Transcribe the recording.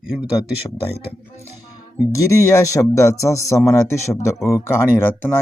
विरुद्धार्थी शब्द आहेत. गिरी या शब्दाचा समानार्थी शब्द ओळखा आणि रत्ना.